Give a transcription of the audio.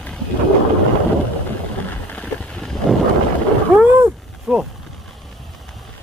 추워.